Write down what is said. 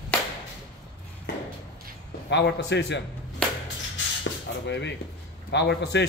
Power position. Hello, baby. Power position.